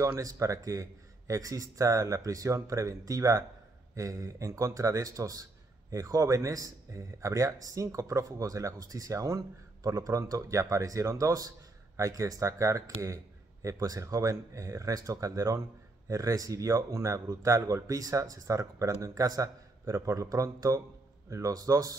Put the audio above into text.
Para que exista la prisión preventiva en contra de estos jóvenes. Habría 5 prófugos de la justicia aún, por lo pronto ya aparecieron 2. Hay que destacar que pues el joven Ernesto Calderón recibió una brutal golpiza, se está recuperando en casa, pero por lo pronto los dos.